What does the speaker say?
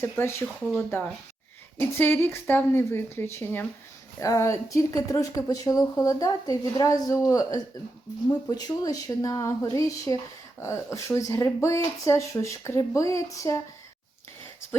Перші холода. І цей рік став не виключенням. Тільки трошки почало холодати, відразу ми почули, що на горищі щось гребеться, щось шкребеться.